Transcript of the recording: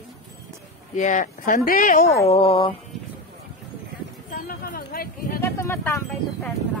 Yeah. Sunday, oo. Sama ka mag-hike. Hindi ka tumatambay sa Central.